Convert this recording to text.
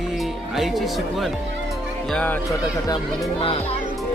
आईची शिकवण या छोट्या छोट्या मुलींना.